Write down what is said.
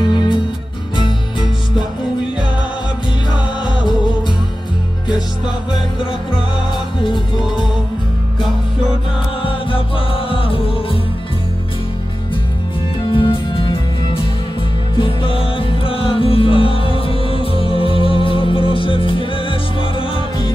Στα πουλιά μιλάω και στα δέντρα τραγουδώ, κάποιον αγαπάω. Κι όταν τραγουδάω προσευχές παραμιλάω.